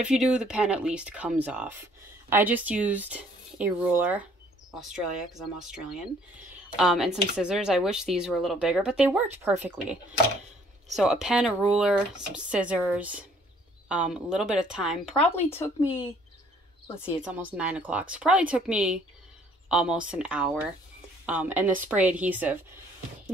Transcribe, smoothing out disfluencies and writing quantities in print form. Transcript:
If you do, the pen at least comes off. I just used a ruler, Australia, because I'm Australian, and some scissors. I wish these were a little bigger, but they worked perfectly. So a pen, a ruler, some scissors, a little bit of time. Probably took me, let's see, it's almost 9 o'clock. So probably took me almost an hour. And the spray adhesive.